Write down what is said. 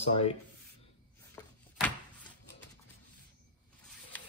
Sight.